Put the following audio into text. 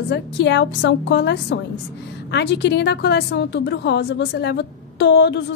Que é a opção coleções. Adquirindo a coleção Outubro Rosa, você leva todos os